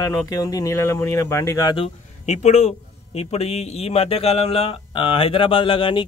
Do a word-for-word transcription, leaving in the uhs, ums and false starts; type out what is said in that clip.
Okay ఉంది, నీళ్ళలో మునిగిన బండి కాదు. ఇప్పుడు ఇప్పుడు ఈ ఈ మధ్య కాలంలో హైదరాబాద్లో కానీ.